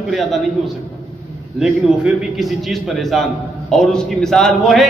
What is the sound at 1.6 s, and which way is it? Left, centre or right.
A man's voice, centre.